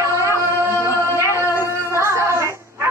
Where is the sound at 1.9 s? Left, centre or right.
Right.